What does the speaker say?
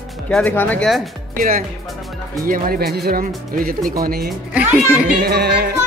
क्या दिखाना क्या है? ये हमारी भैंसी सुरम, ये जितनी कौन है ये।